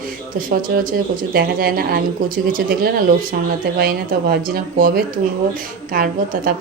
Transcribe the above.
তো সচরাচর কচু দেখা যায় না, আর আমি কচু কিছু দেখলে না লোভ সামলাতে পারি না। তো ভাবছিলাম কবে তুলবো কাটবো, তা।